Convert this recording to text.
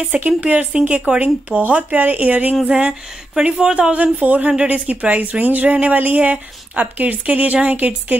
Second piercing के according बहुत प्यारे इयररिंग्स हैं। 24,400 इसकी प्राइस रेंज रहने वाली है। आप किड्स के लिए चाहें किड्स के।